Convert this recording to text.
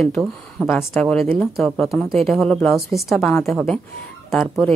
কিন্তু বাসটা করে দিল। তো প্রথমত এটা হলো ব্লাউজ পিসটা বানাতে হবে, তারপরে।